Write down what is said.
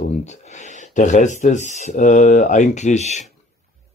Und der Rest ist eigentlich.